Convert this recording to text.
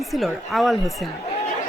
Councillor Awal Hossain.